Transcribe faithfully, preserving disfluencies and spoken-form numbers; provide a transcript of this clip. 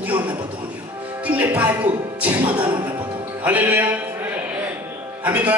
त्योहरूलाई बताउने हो, तिमीले पाएको क्षमादानहरूलाई बताउने। हालेलुया। हामी।